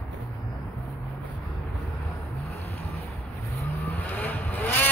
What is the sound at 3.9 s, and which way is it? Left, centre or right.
Vehicle, left.